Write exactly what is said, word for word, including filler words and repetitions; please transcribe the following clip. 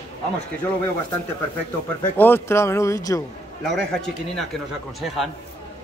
Vamos, que yo lo veo bastante perfecto, perfecto. Ostras, menudo bicho. La oreja chiquinina que nos aconsejan.